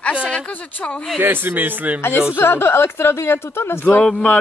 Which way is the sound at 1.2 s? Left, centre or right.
Right.